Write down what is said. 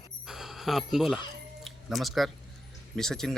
हां, आपण बोला. नमस्कार, मी सचिन.